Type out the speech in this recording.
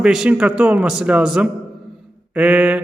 5'in katı olması lazım.